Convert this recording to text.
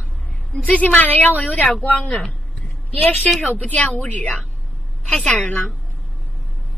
你最起码得让我有点光啊，别伸手不见五指啊，太吓人了。